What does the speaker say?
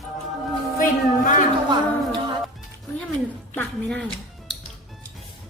ฟินมาก สว่างนะคะ เฮ้ยทำไมตักไม่ได้อะ